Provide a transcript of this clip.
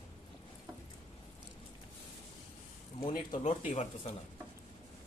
মনির তো লড়তেই পারতেছে না।